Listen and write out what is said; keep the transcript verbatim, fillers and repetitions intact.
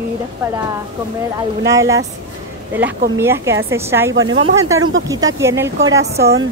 Para comer alguna de las, de las comidas que hace Shai. Bueno, y vamos a entrar un poquito aquí en el corazón.